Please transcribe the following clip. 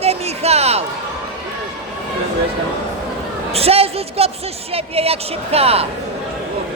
Michał! Przerzuć go przez siebie, jak się pcha!